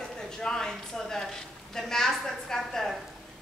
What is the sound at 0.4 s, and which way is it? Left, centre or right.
A woman's voice, centre.